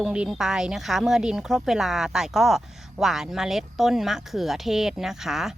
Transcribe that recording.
งดินไปนะคะ เมื่อดินครบเวลาต่ายก็หว่านเมล็ดต้นมะเขือเทศนะคะ